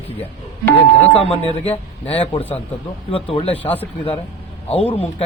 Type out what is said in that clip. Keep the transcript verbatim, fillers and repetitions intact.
ಏನು ಜನಸಾಮಾನ್ಯರಿಗೆ ನ್ಯಾಯ ಕೊಡಿಸೋಂಥದ್ದು. ಇವತ್ತು ಒಳ್ಳೆ ಶಾಸಕರಿದ್ದಾರೆ, ಅವ್ರ ಮುಖ.